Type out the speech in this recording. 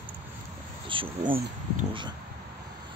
Еще вон тоже.